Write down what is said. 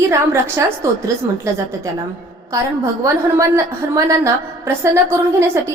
राम रक्षा स्तोत्रच म्हटलं जातं त्याला, कारण भगवान हनुमानांना प्रसन्न करून घेण्यासाठी.